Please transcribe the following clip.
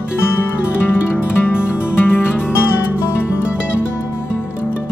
(no speech)